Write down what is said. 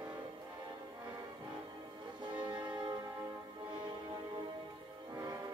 (no speech)